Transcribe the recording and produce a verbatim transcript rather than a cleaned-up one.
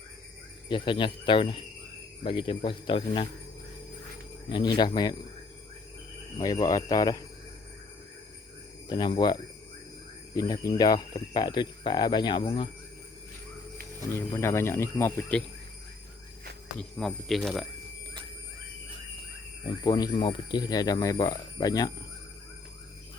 Biasanya setahun lah. Bagi tempoh setahun senang. Yang ni dah mai, mai buat rata dah. Kita nak buat pindah-pindah tempat tu cepat lah, banyak bunga. Ni pun dah banyak, ni semua putih. Ni semua putih sahabat. Rumput ni semua putih, dia dah mai buat banyak.